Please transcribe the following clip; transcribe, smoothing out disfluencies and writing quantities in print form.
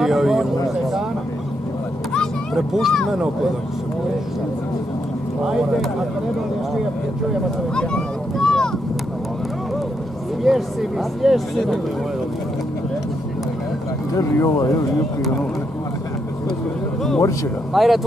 Ovi junac. Prepušti mene opet ako se bojiš. Ajde, ako ne dobiješ, čujemo se večeras. Svjež si mi, svjež si mi. Drži ovaj, još ljupi ga nogu. Umorit će ga. Ajde.